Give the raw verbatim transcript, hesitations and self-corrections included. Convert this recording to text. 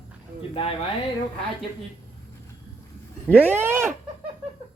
กินได้ไหมลูกค้าเจ็บอีก เย้